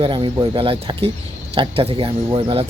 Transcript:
আমি বইমেলায় থাকি, 4টা থেকে আমি বইমেলা।